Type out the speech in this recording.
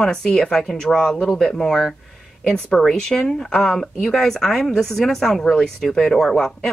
Want to see if I can draw a little bit more inspiration. You guys, this is going to sound really stupid, or well, it